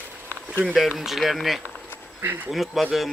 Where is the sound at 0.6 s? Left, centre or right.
Centre.